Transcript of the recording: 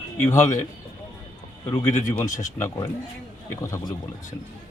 এইভাবে রোগীদের জীবন শেষ না করেন, এ কথাগুলো বলেছেন।